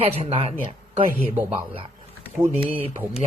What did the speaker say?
ค่ชนะเนี่ยก็เฮเบาๆละคู่นี้ผม